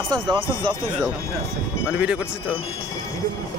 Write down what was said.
আস্তে আস্তে দাও, আস্তে আস্তে দাও, আস্তে আস্তে দাও, মানে ভিডিও করছি তো।